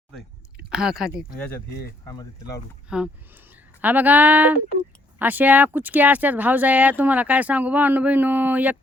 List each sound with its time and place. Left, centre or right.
0.2 s a sound: centre
1.4 s speech: centre
1.7 s speech: left
2.9 s speech: centre